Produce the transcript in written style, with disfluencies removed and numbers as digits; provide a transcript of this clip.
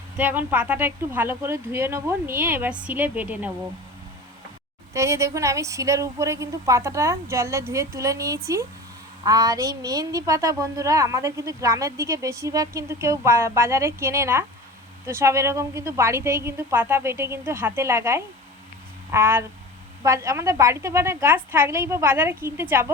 তো এখন পাতাটা একটু ভালো করে ধুয়ে নেবো, নিয়ে এবার শিলে বেটে নেব। তো এই যে দেখুন, আমি শিলের উপরে কিন্তু পাতাটা জলে ধুয়ে তুলে নিয়েছি। আর এই মেহেন্দি পাতা বন্ধুরা, আমাদের কিন্তু গ্রামের দিকে বেশিরভাগ কিন্তু কেউ বাজারে কেনে না, তো সব এরকম কিন্তু বাড়িতেই কিন্তু পাতা বেটে কিন্তু হাতে লাগায়। আর আমাদের বাড়িতে মানে গাছ থাকলেই বা বাজারে কিনতে যাব।